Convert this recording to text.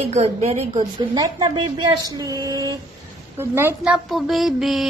Good, very good. Good night na, baby Ashley. Good night na po, baby.